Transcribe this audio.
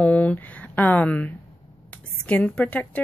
own skin protector.